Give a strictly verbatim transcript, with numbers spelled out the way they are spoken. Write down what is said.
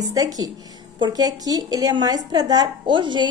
Esse daqui, porque aqui ele é mais pra dar o jeito.